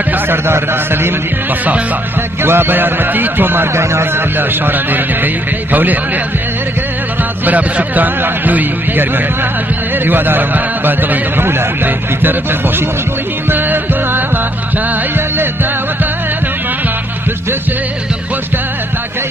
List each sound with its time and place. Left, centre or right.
2.4 s speech: right
3.7 s speech: right
4.4 s speech: right
7.4 s speech: right
10.0 s speech: right
13.5 s music: right